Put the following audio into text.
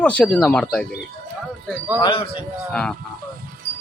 ವರ್ಷದಿಂದ ಮಾಡ್ತಾ ಇದ್ದೀರಿ? ಹಾಂ.